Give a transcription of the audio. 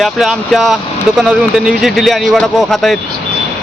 आपल्या आमच्या दुकानावर येऊन त्यांनी विजिट दिली आणि वडापाव खात आहेत.